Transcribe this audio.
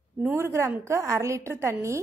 100 கிராமுக்கு 1/2 லிட்டர் தண்ணி.